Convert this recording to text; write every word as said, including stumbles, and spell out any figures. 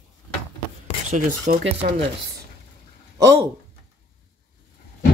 So just focus on this. Oh!